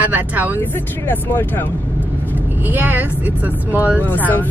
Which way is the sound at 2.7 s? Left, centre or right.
Right.